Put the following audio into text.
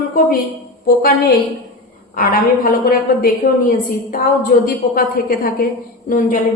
ফুলকপি পোকা নেই, আর আমি ভালো করে একবার দেখেও নিয়েছি, তাও যদি পোকা থেকে থাকে নুন জলে।